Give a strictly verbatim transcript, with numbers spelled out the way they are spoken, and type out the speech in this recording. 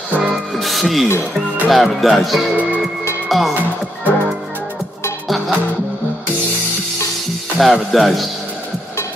And feel paradise. Uh. Paradise.